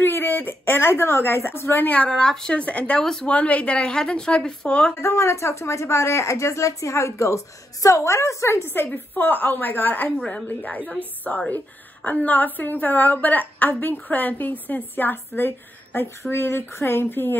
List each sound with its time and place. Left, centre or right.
0.0 s a woman's voice: left
1.8 s a woman's voice: left
2.0 s a woman's voice: centre
3.0 s a woman's voice: centre
3.3 s a woman's voice: left
5.0 s speech: left
8.8 s a woman's voice: left
10.1 s a woman's voice: centre
10.6 s a woman's voice: left